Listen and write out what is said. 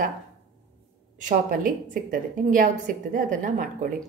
ಶಾಪಲ್ಲಿ ಸಿಗ್ತದೆ. ನಿಮ್ಗೆ ಯಾವುದು ಸಿಗ್ತದೆ ಅದನ್ನು ಮಾಡ್ಕೊಳ್ಳಿ.